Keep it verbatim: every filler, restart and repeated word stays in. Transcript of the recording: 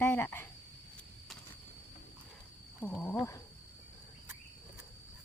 ได้ละ โอ้โห